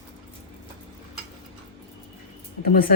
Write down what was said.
आता मसाला.